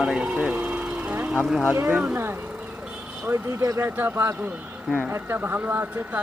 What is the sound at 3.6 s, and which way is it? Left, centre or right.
Speech, right.